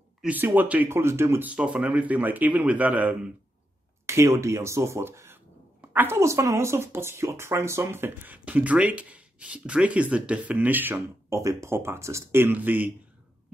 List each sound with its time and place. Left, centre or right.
0.3 s speech: right
0.8 s speech: right
1.4 s speech: centre
4.0 s speech: right
11.2 s speech: right